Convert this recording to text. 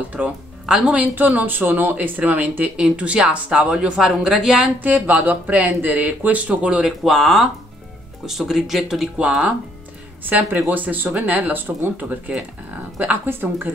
Al momento non sono estremamente entusiasta, voglio fare un gradiente, vado a prendere questo colore qua, questo grigetto di qua, sempre con lo stesso pennello a sto punto perché questo è un